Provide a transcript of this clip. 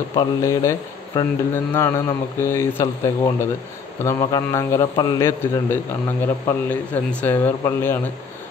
പള്ളിയുടെ ഫ്രണ്ടിൽ നിന്നാണ് നമുക്ക് ഈ സ്ഥലത്തേക്ക് പോകേണ്ടത്. അപ്പോൾ നമ്മൾ കണ്ണങ്കര പള്ളി എത്തിയിട്ടുണ്ട്. കണ്ണങ്കര പള്ളി സെൻറ്റ് സേവ്യർ പള്ളിയാണ്.